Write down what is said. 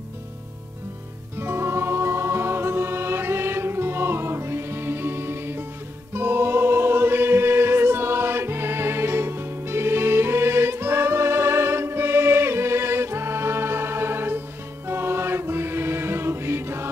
Father in glory, holy is thy name, be it heaven, be it earth, thy will be done.